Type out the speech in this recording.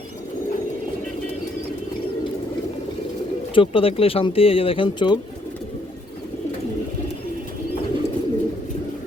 চোখটা দেখলে শান্তি। এই যে দেখেন চোখ।